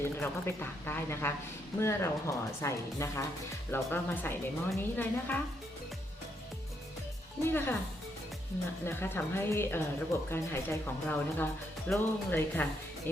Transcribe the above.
เราก็ไปตากได้นะคะ เมื่อเราห่อใส่นะคะ เราก็มาใส่ในหม้อนี้เลยนะคะ นี่แหละค่ะ นะคะทำให้ระบบการหายใจของเรานะคะ โล่งเลยค่ะ